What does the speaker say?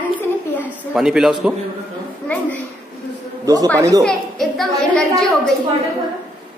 से नहीं पिया सर। पानी पिला उसको? नहीं। दो उसको पानी दो। एकदम एलर्जी हो गई।